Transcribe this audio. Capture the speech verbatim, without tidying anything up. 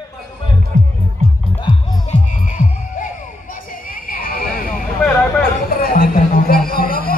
Pada nomor.